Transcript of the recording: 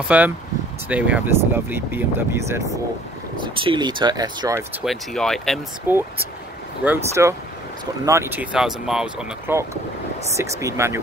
Firm. Today we have this lovely BMW Z4. It's a 2-litre sDrive 20i M Sport Roadster. It's got 92,000 miles on the clock, 6-speed manual.